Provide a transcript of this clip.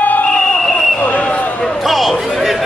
Call.